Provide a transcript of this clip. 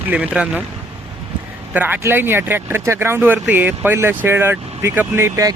मित्रांनो, तर 8 लाईन या ट्रॅक्टरच्या ग्राउंडवरती आहे. पहिलं शेड पिकअपने पॅक.